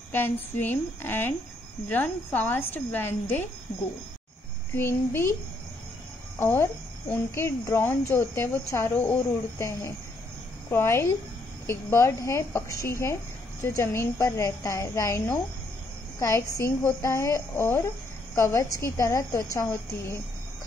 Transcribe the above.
Can swim and run fast when they go. Queen bee और उनके drone जो होते हैं वो चारों ओर उड़ते हैं। क्वाइल एक बर्ड है, पक्षी है जो जमीन पर रहता है। राइनो का एक सींग होता है और कवच की तरह त्वचा होती है।